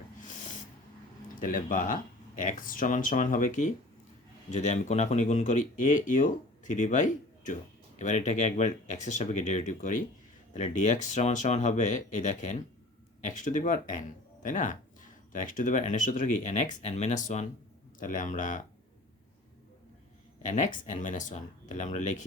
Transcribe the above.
তাহলে বা এক্স সমান সমান হবে কি? যদি আমি কোনাকুনি গুণ করি, a u three by two। এবার এটাকে একবার এক্সের সাপেক্ষে ডেরিভেটিভ করি, তাহলে ডিএক্স সমান সমান হবে, এই দেখেন, x to the power n, তাই না? তো x to the পাওয়ার এনের সূত্র কি? N x n minus one। তাহলে আমরা n x n minus one, তাহলে আমরা লিখি।